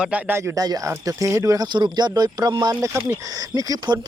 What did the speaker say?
ได้อยู่ได้อยู่อาจจะเทให้ดูนะครับ สรุปยอดโดยประมาณนะครับ นี่คือผล